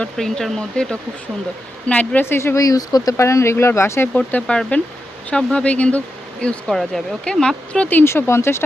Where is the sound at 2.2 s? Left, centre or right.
Left.